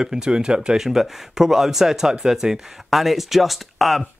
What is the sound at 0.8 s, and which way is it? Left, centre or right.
Speech, centre.